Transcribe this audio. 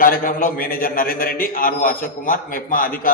కార్యక్రమంలో manager Narender Reddy, RO Ashok Kumar, MEPMA అధికారులు.